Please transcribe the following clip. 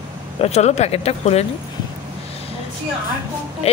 এবার চলো প্যাকেটটা খুলে নিই।